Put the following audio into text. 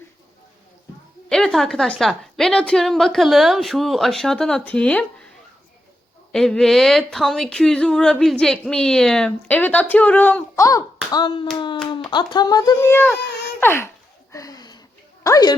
Evet arkadaşlar, ben atıyorum bakalım. Şu aşağıdan atayım. Evet, tam 200'ü vurabilecek miyim? Evet, atıyorum. Hop, anam, atamadım ya. Hayır.